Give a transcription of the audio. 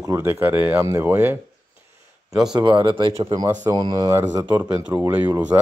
Lucruri de care am nevoie. Vreau să vă arăt aici pe masă un arzător pentru uleiul uzat.